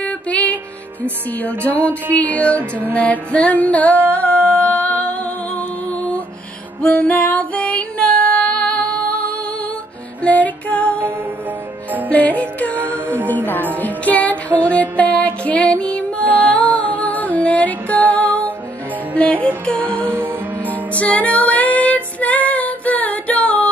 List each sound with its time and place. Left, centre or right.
0.0 s music: left
1.4 s female singing: left
2.9 s music: left
6.8 s female singing: centre
10.2 s music: left
12.1 s music: left
20.0 s music: right
20.7 s music: left